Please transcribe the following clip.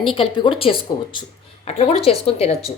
అన్నీ కలిపి కూడా చేసుకోవచ్చు. అట్లా కూడా చేసుకొని తినచ్చు.